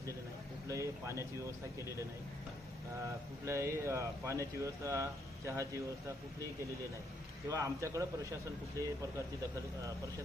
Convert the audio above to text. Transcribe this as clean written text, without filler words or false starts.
केलेले नाही, कुठल्याही पाण्याची व्यवस्था केलेली नाही, कुठल्याही पाण्याची व्यवस्था, चहाची व्यवस्था कुठलीही केलेली नाही किंवा आमच्याकडं प्रशासन कुठल्याही प्रकारची दखल प्रशासन.